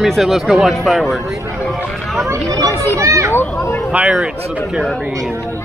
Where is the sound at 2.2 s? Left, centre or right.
Right.